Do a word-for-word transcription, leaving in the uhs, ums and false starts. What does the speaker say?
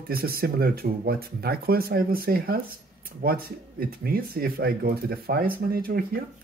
This is similar to what macOS, I will say, has. What it means, if I go to the files manager here,